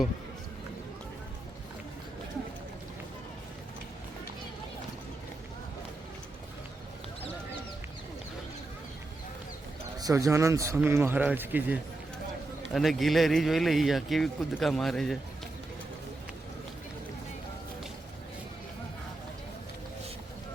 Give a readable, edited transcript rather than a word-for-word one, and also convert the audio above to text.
સહજાનંદ સ્વામી મહારાજ કી છે. અને ગિલેરી જોઈ લઈએ, કેવી કૂદકા મારે છે.